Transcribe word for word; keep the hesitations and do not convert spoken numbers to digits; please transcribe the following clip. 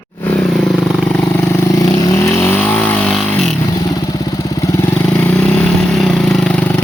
(no speech)